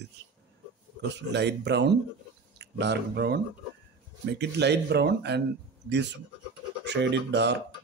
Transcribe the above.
Because light brown, dark brown, make it light brown and this shade it dark.